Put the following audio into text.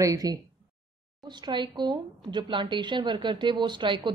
रही थी। उस स्ट्राइक को जो प्लांटेशन वर्कर थे वो स्ट्राइक को।